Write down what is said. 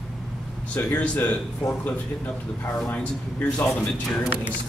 So here's the forklift hitting up to the power lines. Here's all the material he's